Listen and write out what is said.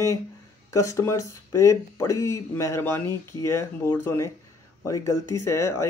Customers पे बड़ी मेहरबानी की है बोर्जो ने, और एक गलती से है। आई।